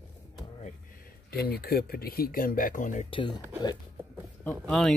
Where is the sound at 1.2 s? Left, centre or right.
Left.